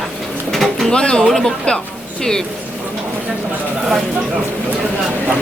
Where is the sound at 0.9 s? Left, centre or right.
Centre.